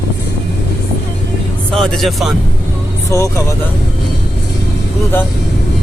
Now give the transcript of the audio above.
Sadece fan. Soğuk havada. Bunu da.